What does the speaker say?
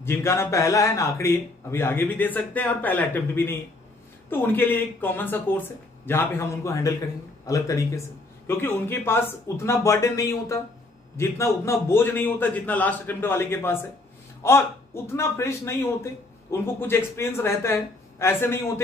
जिनका ना पहला है ना आखिरी है, अभी आगे भी दे सकते हैं और पहला अटेम्प्ट भी नहीं है, तो उनके लिए एक कॉमन सा कोर्स है जहां पे हम उनको हैंडल करेंगे अलग तरीके से, क्योंकि उनके पास उतना बर्डन नहीं होता, जितना उतना बोझ नहीं होता जितना लास्ट अटेम्प्ट वाले के पास है, और उतना फ्रेश नहीं होते, उनको कुछ एक्सपीरियंस रहता है, ऐसे नहीं होते।